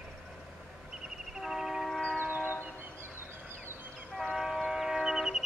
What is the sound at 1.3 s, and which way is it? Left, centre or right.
Train, centre.